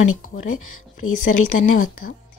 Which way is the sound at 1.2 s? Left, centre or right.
Left.